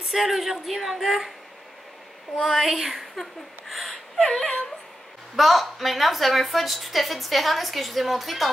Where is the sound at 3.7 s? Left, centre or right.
Centre.